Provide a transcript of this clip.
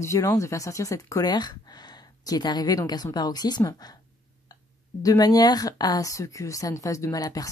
Violence, de faire sortir cette colère qui est arrivée donc à son paroxysme, de manière à ce que ça ne fasse de mal à personne.